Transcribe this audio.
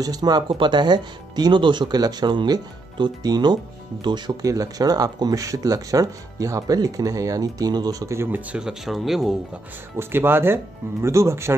दोषास्थमा आपको पता है तीनों दोषों के लक्षण होंगे, तो तीनों दोषों के लक्षण आपको मिश्रित लक्षण यहाँ पर लिखने हैं, यानी तीनों दोषों के जो मिश्रित लक्षण होंगे वो होगा। उसके बाद है मृदु भक्षण।